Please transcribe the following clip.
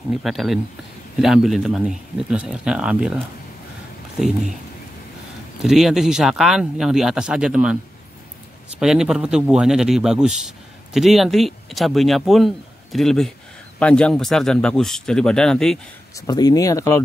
Ini pretelin. Jadi ambilin teman nih. Ini tunas airnya ambil seperti ini. Jadi nanti sisakan yang di atas aja teman, supaya ini pertumbuhannya jadi bagus. Jadi nanti cabainya pun jadi lebih panjang, besar dan bagus daripada nanti seperti ini. Kalau